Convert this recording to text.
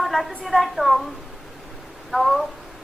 I would like to say that